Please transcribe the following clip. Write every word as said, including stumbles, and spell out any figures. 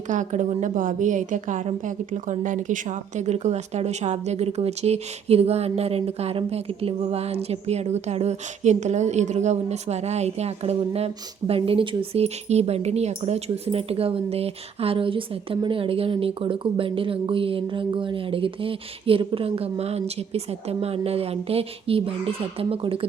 ఇక అక్కడ ఉన్న బాబీ అయితే కారం ప్యాకెట్లు కొనడానికి షాప్ దగ్గరకు వస్తాడు. షాప్ దగ్గరకు వచ్చి ఇదిగో అన్న రెండు కారం ప్యాకెట్లు ఇవ్వవా అని చెప్పి అడుగుతాడు. ఇంతలో ఎదురుగా ఉన్న స్వర అయితే అక్కడ ఉన్న బండిని చూసి ఈ బండిని ఎక్కడో చూసినట్టుగా ఉంది. ఆ రోజు సత్తమ్మని అడిగాను, నీ కొడుకు బండి రంగు ఏం రంగు అని అడిగితే ఎరుపు రంగమ్మ అని చెప్పి సత్తమ్మ అన్నది. అంటే ఈ బండి సత్తమ్మ కొడుకు.